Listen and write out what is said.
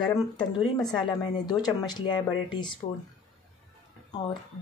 गरम तंदूरी मसाला मैंने 2 चम्मच लिया है, बड़े टीस्पून। और।